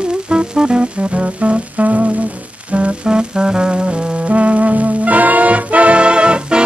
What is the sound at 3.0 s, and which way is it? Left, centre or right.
Music, right.